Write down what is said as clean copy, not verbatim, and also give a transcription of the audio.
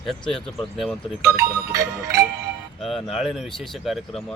ಹೆಚ್ಚು ಹೆಚ್ಚು ಪ್ರಜ್ಞಾವಂತರು ಈ ಕಾರ್ಯಕ್ರಮಕ್ಕೆ ಬರಬೇಕು. ನಾಳಿನ ವಿಶೇಷ ಕಾರ್ಯಕ್ರಮ.